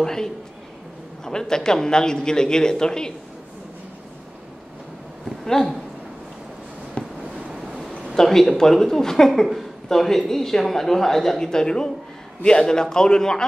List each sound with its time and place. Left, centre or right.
0.0 s speech: centre
5.4 s speech: centre
7.0 s fireworks: left
8.1 s speech: centre